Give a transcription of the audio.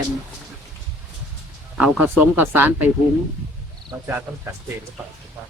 เอาข้าวสงข้าวสารไปหุง อาจารย์ต้องฉันเพลหรือเปล่า